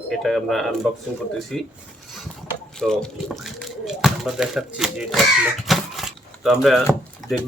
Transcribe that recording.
এটা আমরা আনবক্সিং করতেছি। তো আমরা দেখাচ্ছি যে এটা আসলে, তো আমরা দেখব।